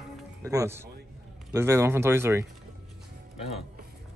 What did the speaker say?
Look at this. Looks like the one from Toy Story. Uh-huh.